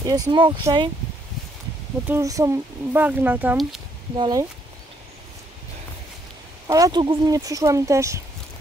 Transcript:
Jest mokrzej, bo tu już są bagna tam dalej. Ale tu głównie przyszłem też.